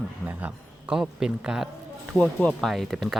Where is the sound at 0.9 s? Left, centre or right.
Centre.